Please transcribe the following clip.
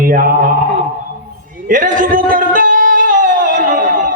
এরে যুবকের দল।